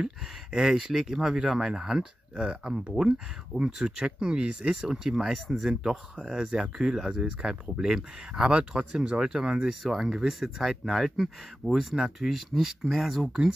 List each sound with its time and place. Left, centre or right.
0.0 s speech: centre